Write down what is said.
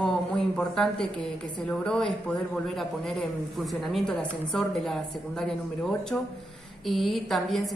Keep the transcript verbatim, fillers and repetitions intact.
Muy importante que, que se logró es poder volver a poner en funcionamiento el ascensor de la secundaria número ocho y también se